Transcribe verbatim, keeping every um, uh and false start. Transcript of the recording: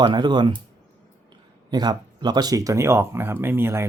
ก่อนนะทุกคน นี่ครับ เราก็ฉีกตัวนี้ออกนะครับ ไม่มีอะไร